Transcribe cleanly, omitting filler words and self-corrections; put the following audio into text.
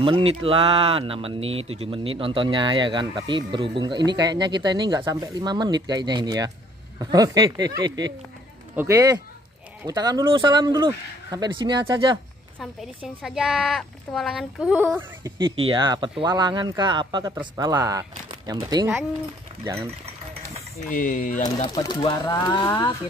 Menit lah, 6 menit, 7 menit nontonnya ya kan. Tapi berhubung ini kayaknya kita ini nggak sampai 5 menit kayaknya ini ya. Oke. Oke. Ucapkan dulu salam dulu. Sampai di sini aja. Sampai di sini saja petualanganku. Iya, petualangan kah apakah terserah lah. Yang penting Dan jangan yang dapat juara.